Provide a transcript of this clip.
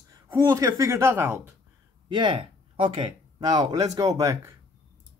Who would have figured that out? Yeah, okay, now let's go back.